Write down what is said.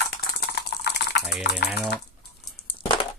Ahí el enano.